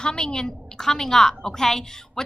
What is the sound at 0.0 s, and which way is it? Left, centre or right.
A woman's voice, centre.